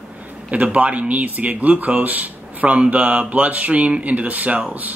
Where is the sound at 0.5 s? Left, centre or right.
Right.